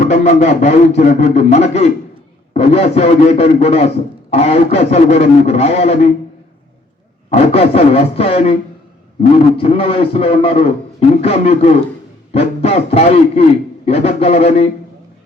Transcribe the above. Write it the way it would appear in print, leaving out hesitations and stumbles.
కుటుంబంగా భావించినటువంటి మనకి ప్రజాసేవ చేయటానికి కూడా ఆ అవకాశాలు కూడా మీకు రావాలని, అవకాశాలు వస్తాయని, మీరు చిన్న వయసులో ఉన్నారు, ఇంకా మీకు పెద్ద స్థాయికి ఎదగలరని.